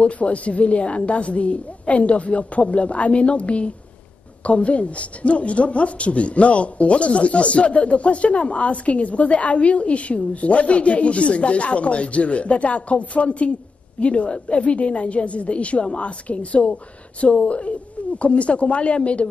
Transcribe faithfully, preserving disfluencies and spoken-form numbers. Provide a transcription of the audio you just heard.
Vote for a civilian and that's the end of your problem, I may not be convinced. No, you don't have to be. Now, what is the so, so, so, issue? So the, the question I'm asking is because there are real issues, everyday Why are people disengaged issues that are from Nigeria? That are confronting, you know, everyday Nigerians is the issue I'm asking. So, so Mister Kumalia made a